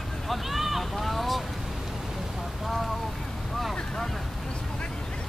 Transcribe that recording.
Tapao, tapao, pao, vabbè.